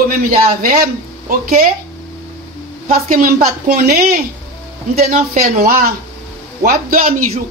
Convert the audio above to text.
Menm jan avè m, ok? Paske mwen m pa t konnen, m te nan fè nwa. W ap dòmi jou.